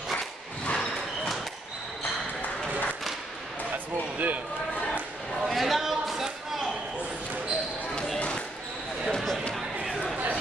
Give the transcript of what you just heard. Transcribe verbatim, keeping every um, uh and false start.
That's what we'll do. And out, seven all.